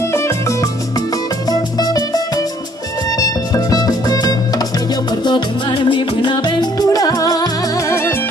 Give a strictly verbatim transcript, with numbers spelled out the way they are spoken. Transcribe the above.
Bello puerto de mar, mi buena aventura.